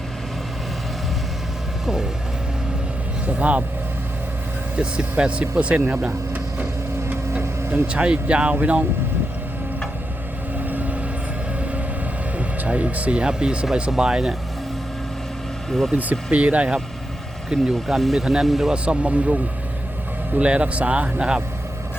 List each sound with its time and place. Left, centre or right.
3.2 s speech: right
4.8 s speech: right
7.9 s speech: right
10.7 s vehicle: right
12.4 s speech: right
16.0 s speech: right
17.5 s speech: centre
18.7 s speech: right
20.4 s speech: right